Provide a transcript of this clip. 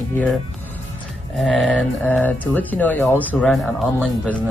Here. And to let you know, I also run an online business.